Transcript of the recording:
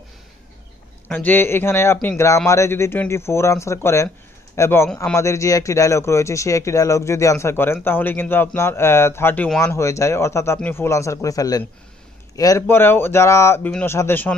যে এখানে আপনি গ্রামারে যদি 24 আনসার করেন এবং আমাদের যে একটি ডায়লগ রয়েছে সেই একটি ডায়লগ যদি আনসার করেন, তাহলে কিন্তু আপনার 31 হয়ে যায়, অর্থাৎ আপনি ফুল আনসার করে ফেললেন। এরপরেও যারা বিভিন্ন সাজেশন